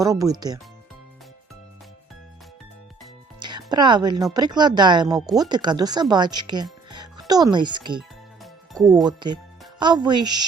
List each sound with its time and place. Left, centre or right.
0.0 s speech: centre
3.4 s speech: centre
8.8 s speech: centre
9.0 s speech: centre